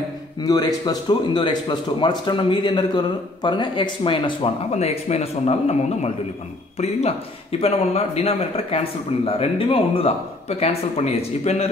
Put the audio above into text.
இங்கே ஒரு X plus 2, இங்கே ஒரு X plus 2 மறைச்சிட்டோம்னா மீதி என்ன இருக்கு பாருங்க, எக்ஸ் மைனஸ் 1. அப்போ அந்த எக்ஸ் மைனஸ் 1னால நம்ம வந்து மல்டிப்ளை பண்ணணும். புரியுதுங்களா? இப்போ என்ன பண்ணலாம், டினாமினேட்டரை கேன்சல் பண்ணிடலாம். ரெண்டுமே ஒன்று தான். இப்போ கேன்சல் பண்ணியாச்சு. இப்போ என்ன